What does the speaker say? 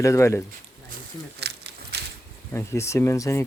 बैलाचं. नाही, ही सिमेंट आणि.